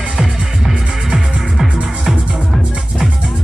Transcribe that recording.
(no speech)